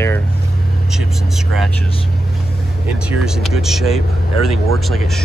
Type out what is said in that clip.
There, chips and scratches. Interior's in good shape. Everything works like it should.